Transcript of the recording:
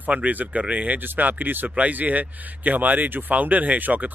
Fund raiser कर रहे हैं, जिसमें आपके लिए सरप्राइज ये है कि हमारे जो फाउंडर हैं शौकत।